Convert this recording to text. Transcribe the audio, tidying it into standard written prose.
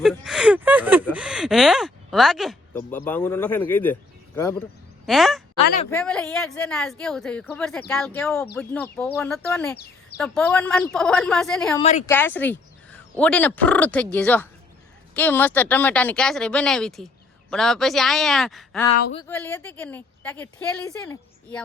હે, વાગે. તો બાંગુનો નખે ને કહી દે કા બેટા. હે, અને ફેમિલી એક છે ને, આજ કેવું થયું ખબર છે? કાલ કેવો બુધનો પવન હતો ને, તો પવનમાં ને પવનમાં છે ને અમારી કાસરી ઉડીને ફુર્ર થઈ ગઈ. જો, કેવી મસ્ત ટમેટાની કાસરી બનાવી હતી, પણ હવે પછી અહીંયા હુકવેલી હતી કે નહીં, તાકી ઠેલી છે ને એ.